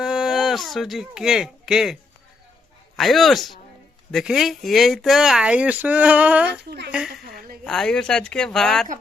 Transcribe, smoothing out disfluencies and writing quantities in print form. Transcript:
সুজি কে কে? আয়ুষ, দেখি, এই তো আয়ুষ। আয়ুষ আজকে ভাত।